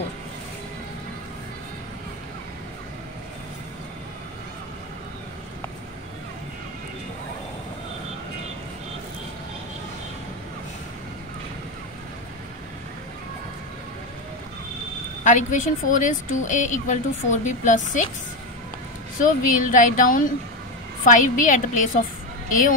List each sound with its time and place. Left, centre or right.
15.2 s speech: left
19.2 s speech: left